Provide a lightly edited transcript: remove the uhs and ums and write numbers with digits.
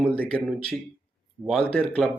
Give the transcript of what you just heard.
దగ్గర నుంచి వాల్తేర్ క్లబ్.